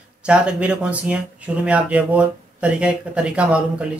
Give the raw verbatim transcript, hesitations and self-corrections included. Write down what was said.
चार तकबीरें कौन सी हैं? शुरू में आप जो है वो तरीका तरीका मालूम कर लीजिए।